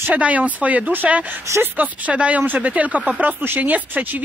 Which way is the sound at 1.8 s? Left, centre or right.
Centre.